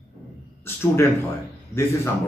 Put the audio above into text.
Student হয়। This is number.